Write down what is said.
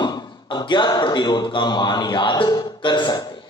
अज्ञात प्रतिरोध का मान याद कर सकते हैं।